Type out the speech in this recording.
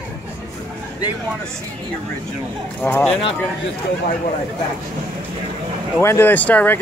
They want to see the original. They're not going to just go by what I faxed them. When do they start?